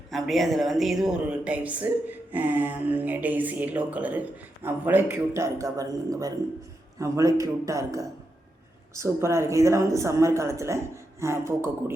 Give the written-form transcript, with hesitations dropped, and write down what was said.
அப்படியே அதில் வந்து இது ஒரு types daisy yellow colour. அவ்வளோ க்யூட்டாக இருக்கா பாருங்க. இங்கே பாருங்க, அவ்வளோ க்யூட்டாக இருக்கா, சூப்பராக இருக்குது. இதெல்லாம் வந்து சம்மர் காலத்தில் பூக்கக்கூடிய.